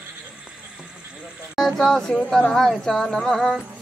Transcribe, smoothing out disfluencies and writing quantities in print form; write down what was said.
च शिवतराय च नमः।